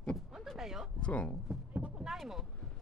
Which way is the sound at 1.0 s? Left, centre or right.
Left.